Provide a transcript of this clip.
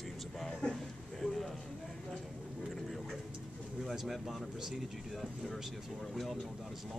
Team's about, and we're going to be okay. I realize Matt Bonner preceded you to the University of Florida. We all know about his long